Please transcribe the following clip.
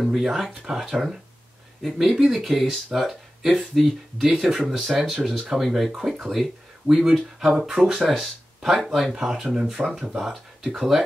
And react pattern. It may be the case that if the data from the sensors is coming very quickly, we would have a process pipeline pattern in front of that to collect.